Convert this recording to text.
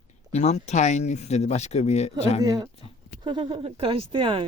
İmam tayini istedi. Başka bir camiye Hadi ya. gitti. Kaçtı yani.